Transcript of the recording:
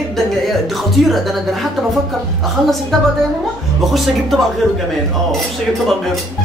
جدا، دي خطيرة. ده أنا حتى بفكر اخلص الطبق ده يا ماما واخش أجيب طبق غيره كمان. أخش أجيب طبق غيره.